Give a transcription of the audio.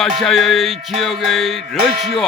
아시아의 지역의 러시아.